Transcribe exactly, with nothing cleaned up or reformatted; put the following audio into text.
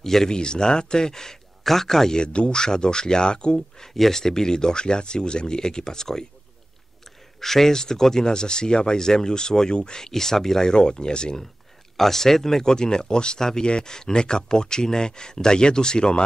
Jer vi znate kaka je duša došljaku, jer ste bili došljaci u zemlji Egipatskoj. Šest godina zasijavaj zemlju svoju i sabiraj rod njezin, a sedme godine ostavi je, neka počine, da jedu siromasi.